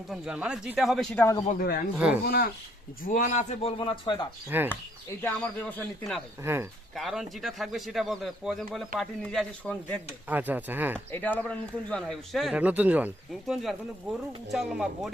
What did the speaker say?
নতুন জোয়ান মানে যেটা হবে সেটা আমাকে বলতে হবে। আমি বলবো না জোয়ান আছে, বলবো না ছয় দাঁত। এইটা আমার ব্যবসা নীতি না ভাই। কারণ যেটা থাকবে সেটা বলতে হবে। প্রয়োজন বলে পার্টি নিজে আসে সঙ্গে দেখবে। আচ্ছা আচ্ছা হ্যাঁ। এটা হলো আপনার নতুন জোয়ান হয়, বুঝছেন? এটা নতুন জোয়ান। নতুন জোয়ান, কিন্তু গরু উঁচা লম্বা বডি।